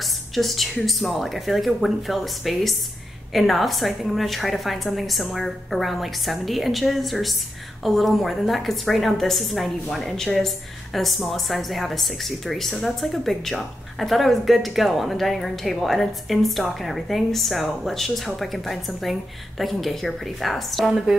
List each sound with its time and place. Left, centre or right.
0.3 s a woman's voice: centre